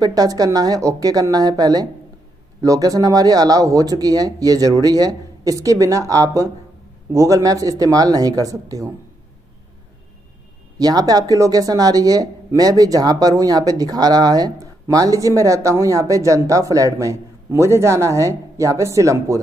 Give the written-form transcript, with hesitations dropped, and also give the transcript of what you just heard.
पे टच करना है, ओके करना है। पहले लोकेशन हमारी अलाउ हो चुकी है, ये ज़रूरी है, इसके बिना आप गूगल मैप्स इस्तेमाल नहीं कर सकते हो। यहाँ पे आपकी लोकेशन आ रही है, मैं अभी जहाँ पर हूँ यहाँ पे दिखा रहा है। मान लीजिए मैं रहता हूँ यहाँ पे जनता फ्लैट में, मुझे जाना है यहाँ पे सीलमपुर।